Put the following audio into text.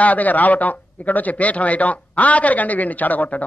మర్యాదగా రావటం, ఇక్కడ వచ్చి పీఠం వేయటం, ఆఖరికండి వీడిని చెడగొట్టడం.